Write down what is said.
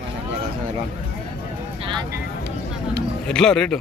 ఎట్లా రేటు?